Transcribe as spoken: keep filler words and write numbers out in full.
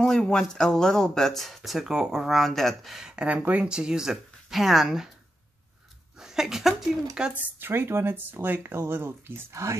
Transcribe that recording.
Only want a little bit to go around that, and I'm going to use a pen. I can't even cut straight when it's like a little piece.